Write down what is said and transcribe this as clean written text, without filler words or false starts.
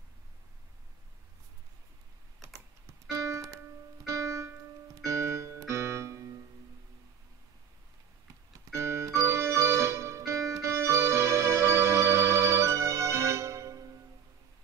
(no speech)